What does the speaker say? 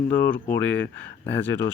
সুন্দর করে দেখা যায়।